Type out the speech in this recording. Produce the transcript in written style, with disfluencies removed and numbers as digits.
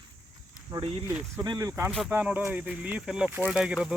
ನೋಡಿ ಇಲ್ಲಿ ಸುನಿಲ್, ಇಲ್ಲಿ ಕಾಣ್ತತಾ ನೋಡು, ಇದು ಲೀಫ್ ಎಲ್ಲ ಫೋಲ್ಡ್ ಆಗಿರೋದು.